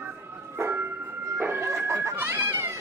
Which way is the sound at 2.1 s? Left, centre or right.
Right.